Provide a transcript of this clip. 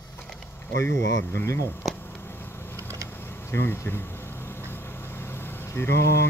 아, 이거 와 안 열리노? 지렁이, 지렁이. 지렁이.